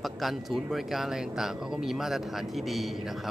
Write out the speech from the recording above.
ประกันศูนย์บริการอะไรต่างๆเขาก็มีมาตรฐานที่ดีนะครับ